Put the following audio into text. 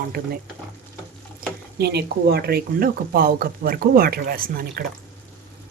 ఉంటుంది. నేను ఎక్కువ వాటర్ వేయకుండా ఒక పావు కప్పు వరకు వాటర్ వేస్తున్నాను ఇక్కడ.